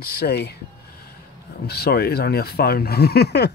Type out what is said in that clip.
See. I'm sorry, it is only a phone.